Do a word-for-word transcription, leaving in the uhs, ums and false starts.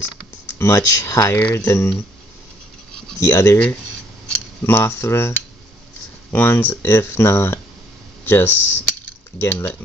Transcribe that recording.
Much higher than the other Mothra ones. If not, just again let